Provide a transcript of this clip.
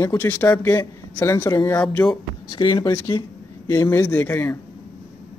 कुछ इस टाइप के साइलेंसर होंगे, आप जो स्क्रीन पर इसकी ये इमेज देख रहे हैं।